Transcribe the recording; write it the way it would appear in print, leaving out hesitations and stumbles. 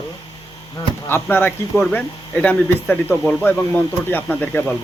আপনারা কি করবেন এটা আমি বিস্তারিত বলবো এবং মন্ত্রটি আপনাদেরকে বলবো।